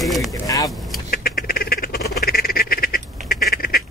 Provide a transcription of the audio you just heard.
You can have.